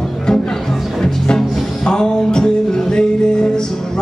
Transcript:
All pretty ladies.